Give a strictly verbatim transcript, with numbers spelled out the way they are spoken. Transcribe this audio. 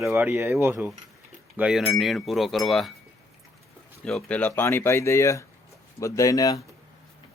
વાડીએ આવ્યો છું ગાયોને નીણ પૂરો કરવા. જો પેલા પાણી પાઈ દઈએ બધાને.